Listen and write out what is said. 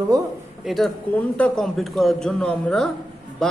এটার কোনটা কমপ্লিট করার জন্য আমরা।